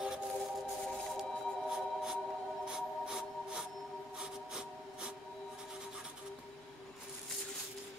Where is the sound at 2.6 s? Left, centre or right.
Centre.